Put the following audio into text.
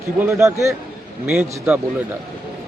কি বলে ডাকে? মেজদা বলে ডাকে।